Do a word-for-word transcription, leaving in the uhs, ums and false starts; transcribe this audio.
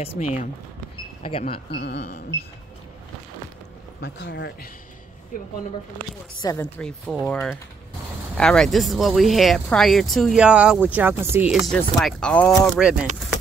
Yes, ma'am. I got my um my card. You have a phone number for me? Seven three four. All right, this is what we had prior to, y'all, which y'all can see is just like all ribbon.